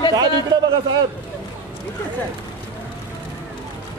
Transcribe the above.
साहेब, इकडे बघा साहेब.